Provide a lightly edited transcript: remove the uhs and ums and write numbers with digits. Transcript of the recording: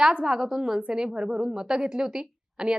त्याच भागातून मनसेने भरभरून मतं घेतली होती आणि.